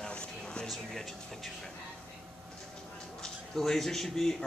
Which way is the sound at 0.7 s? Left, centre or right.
Centre.